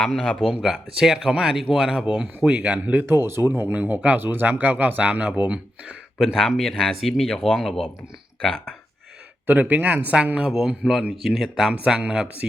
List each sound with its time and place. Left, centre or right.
0.0 s speech: centre
0.4 s speech: centre
2.6 s speech: right
3.0 s speech: right
3.4 s speech: right
4.2 s speech: right
6.1 s speech: centre
7.0 s speech: centre
7.3 s speech: centre
9.5 s speech: right
11.2 s speech: centre; by 12.5 s right